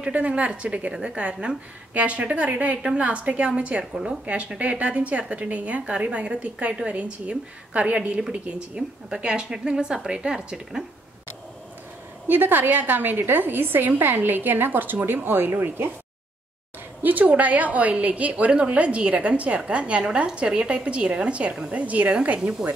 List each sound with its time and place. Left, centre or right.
0.0 s a woman's voice: right
3.9 s speech: centre
4.6 s a woman's voice: right
12.3 s a woman's voice: right
17.0 s a woman's voice: right
22.4 s speech: centre